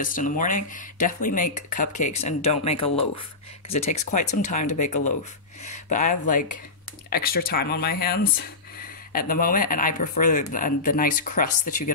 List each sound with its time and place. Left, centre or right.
0.0 s speech: left
9.1 s speech: left